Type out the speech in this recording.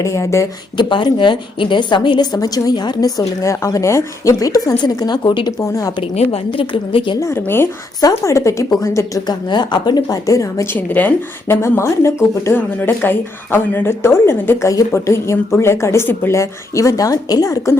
கிடையாது. இங்க பாருங்க, இந்த சமையலை சமைச்சவன் யாருன்னு சொல்லுங்க, அவனை என் வீட்டு ஃபங்க்ஷனுக்கு நான் கூட்டிட்டு போகணும் அப்படின்னு வந்திருக்கிறவங்க எல்லாருமே சாப்பாடை பற்றி புகழ்ந்துட்டு இருக்காங்க. அப்படின்னு பார்த்து ராமச்சந்திரன் நம்ம மாறனை கூப்பிட்டு அவனோட தோல்ல வந்து கையை போட்டு, என் புள்ள கடைசி புள்ள இவன் தான் எல்லாருக்கும்.